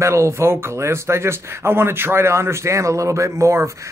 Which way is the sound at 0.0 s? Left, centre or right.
Right.